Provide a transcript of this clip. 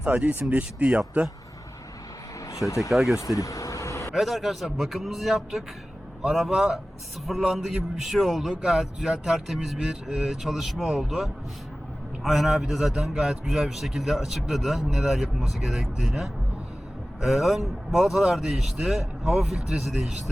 Sadece isim değişikliği yaptı. Şöyle tekrar göstereyim. Evet arkadaşlar, bakımımızı yaptık. Araba sıfırlandı gibi bir şey oldu. Gayet güzel, tertemiz bir çalışma oldu. Ayhan abi de zaten gayet güzel bir şekilde açıkladı neler yapılması gerektiğini. Ön balatalar değişti. Hava filtresi değişti.